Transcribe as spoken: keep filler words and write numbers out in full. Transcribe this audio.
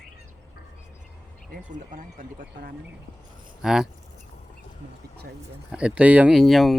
Ayan, punda pa namin, pandipat pa namin yan. Ha? Mga pichay yan. Ito yung inyong.